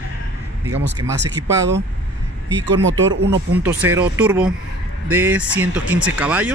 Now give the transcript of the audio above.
Digamos que más equipado y con motor 1.0 turbo de 115 caballos.